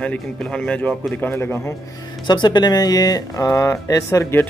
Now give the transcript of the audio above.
लेकिन फिलहाल मैं जो आपको दिखाने लगा हूँ, सबसे पहले मैं ये एसर गेट।